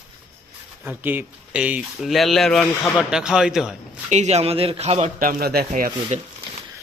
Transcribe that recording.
আর কি এই layer one খাবারটা খাওয়াইতে হয়। এই যে আমাদের খাবারটা আমরা দেখাই আপনাদের।